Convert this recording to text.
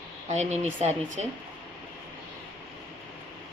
આ એની નિશાની છે.